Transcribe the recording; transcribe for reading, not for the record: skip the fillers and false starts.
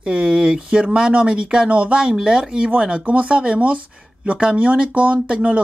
germano-americano Daimler. Y bueno, como sabemos, los camiones con